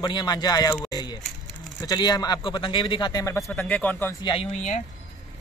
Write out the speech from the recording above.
बढ़िया मांझा आया हुआ है ये। तो चलिए हम आपको पतंगे भी दिखाते हैं, हमारे पास पतंगे कौन कौन सी आई हुई हैं।